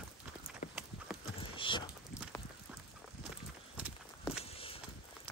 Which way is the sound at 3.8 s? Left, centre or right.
Centre.